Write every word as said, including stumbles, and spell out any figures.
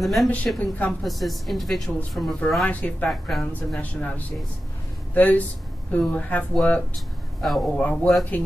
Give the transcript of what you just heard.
The membership encompasses individuals from a variety of backgrounds and nationalities, those who have worked uh, or are working.